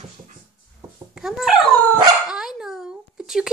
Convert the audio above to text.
Come on. I know, but you can.